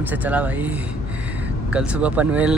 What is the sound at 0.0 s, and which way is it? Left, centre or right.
Speech, centre.